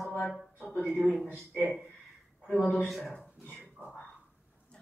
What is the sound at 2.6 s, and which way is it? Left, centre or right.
Speech, left.